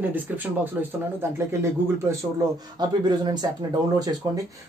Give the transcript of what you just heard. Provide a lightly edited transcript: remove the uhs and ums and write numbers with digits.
నేను డిస్క్రిప్షన్ బాక్స్లో ఇస్తున్నాను. దాంట్లోకి వెళ్ళి గూగుల్ ప్లే స్టోర్లో ఆర్పీబీ రెజొనెన్స్ యాప్ని డౌన్లోడ్ చేసుకోండి.